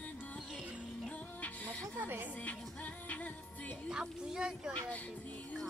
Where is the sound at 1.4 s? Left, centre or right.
Left.